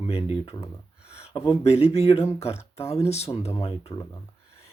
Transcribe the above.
വേണ്ടിയിട്ടുള്ളതാണ്. അപ്പം ബലിപീഠം കർത്താവിന് സ്വന്തമായിട്ടുള്ളതാണ്.